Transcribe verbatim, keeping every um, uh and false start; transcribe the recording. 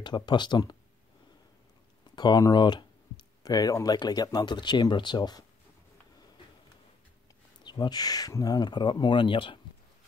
To the piston, con rod, very unlikely getting onto the chamber itself. So that's, now I'm going to put a bit more in yet.